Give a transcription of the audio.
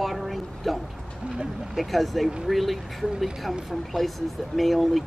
Watering, don't. Because they really, truly come from places that may only